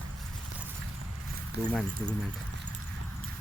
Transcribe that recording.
ดูมันดูมัน